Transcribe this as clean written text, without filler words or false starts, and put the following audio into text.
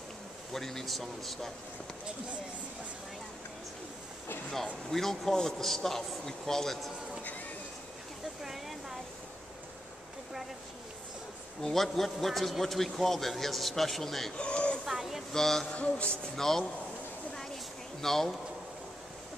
What do you mean some of the stuff? Like the No, we don't call it the stuff. We call it the bread and body, the bread of Jesus. Well, what do we call that? It has a special name. The body of the host. No. The body of Christ. No.